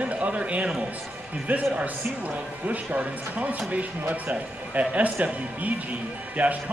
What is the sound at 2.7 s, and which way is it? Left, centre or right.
Speech, right.